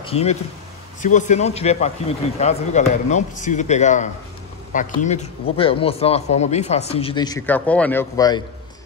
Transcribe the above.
Paquímetro. Se você não tiver paquímetro em casa, viu, galera? Não precisa pegar paquímetro. Eu vou mostrar uma forma bem facinho de identificar qual anel que vai.